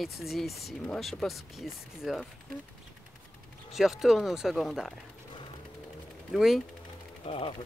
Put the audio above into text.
Étudier ici. Moi, je sais pas ce qu'ils offrent. Je retourne au secondaire. Louis? Ah.